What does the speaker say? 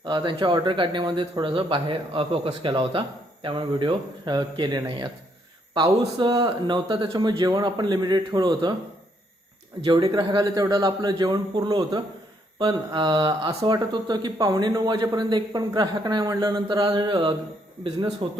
त्यांच्या ऑर्डर काढण्यामध्ये थोडंसं बाहेर फोकस केला होता, त्यामुळे व्हिडिओ केले नाही आहेत. पाऊस नव्हता, त्याच्यामुळे जेवण आपण लिमिटेड ठेवलं होतं. जेवढे ग्राहक आले तेवढ्याला आपलं जेवण पुरलं होतं. पण असं वाटत होतं की 8:45 वाजेपर्यंत एक पण ग्राहक नाही म्हटल्यानंतर आज बिझनेस होतो.